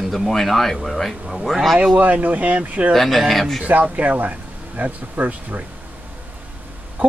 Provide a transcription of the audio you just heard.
Des Moines, Iowa, right? Well, where Iowa, New Hampshire, then New Hampshire, South Carolina. That's the first three.